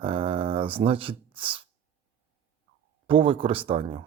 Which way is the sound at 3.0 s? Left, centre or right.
Right.